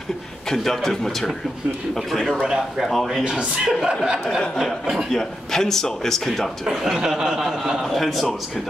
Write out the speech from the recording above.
Conductive material. Okay. We're gonna run out and grab branches. Yeah. Pencil is conductive. A pencil is conductive.